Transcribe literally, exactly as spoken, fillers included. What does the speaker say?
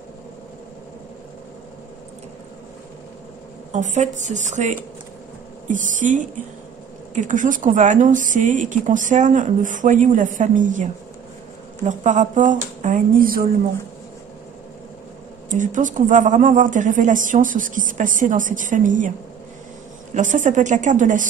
En fait, ce serait ici quelque chose qu'on va annoncer et qui concerne le foyer ou la famille. Alors, par rapport à un isolement. Et je pense qu'on va vraiment avoir des révélations sur ce qui se passait dans cette famille. Alors ça, ça peut être la carte de la